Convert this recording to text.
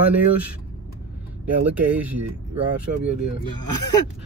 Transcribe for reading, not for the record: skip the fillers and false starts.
Nails. Now look at his shit. Rob, show me your nails. Nah.